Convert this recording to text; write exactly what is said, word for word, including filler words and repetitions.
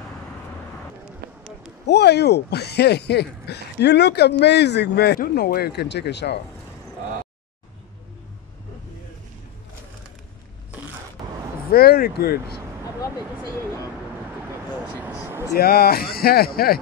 Who are you? You look amazing, man. I don't know where you can take a shower. Uh, Very good. Yeah.